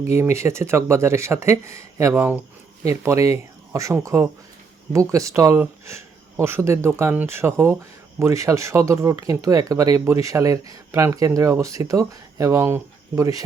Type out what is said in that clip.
গিয়ে মিশেছে চকবাজারের সাথে। এবং এরপরে অসংখ্য বুক স্টল, ওষুধের দোকান সহ বরিশাল সদর রোড কিন্তু একেবারে বরিশালের প্রাণকেন্দ্রে অবস্থিত এবং বরিশাল।